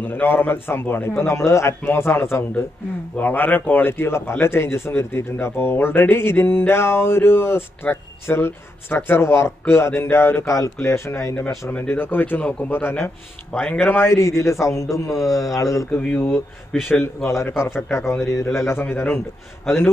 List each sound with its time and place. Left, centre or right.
0.0 s speech: left
3.2 s speech: left
10.5 s speech: left
13.5 s speech: centre
13.7 s speech: left
14.1 s a man's voice: left
15.9 s speech: left